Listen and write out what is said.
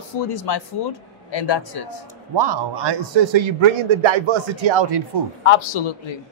Food is my food, and that's it. Wow. So you bring in the diversity out in food. Absolutely.